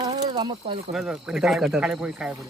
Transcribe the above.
Cutter, cutter.